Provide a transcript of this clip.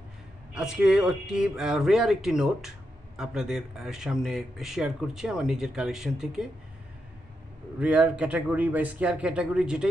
আজকে একটি রেয়ার একটি নোট আপনাদের সামনে শেয়ার করছি আমার নিজের কালেকশন থেকে। রেয়ার ক্যাটাগরি বা স্কেয়ার ক্যাটাগরি যেটাই।